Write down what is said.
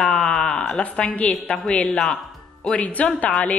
La stanghetta, quella orizzontale,